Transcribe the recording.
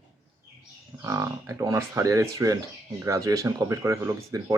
একটা honours third year student, graduation complete করে ফেলবো কিছুদিন পরে।